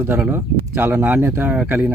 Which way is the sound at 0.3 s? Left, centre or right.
Right.